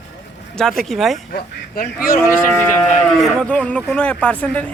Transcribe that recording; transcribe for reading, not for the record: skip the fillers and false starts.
যাতে কি ভাই? কারণ পিওর হলস্টাইন ফ্রিজিয়ান ভাই। এর মধ্যে অন্য কোনো পার্সেন্টেজ।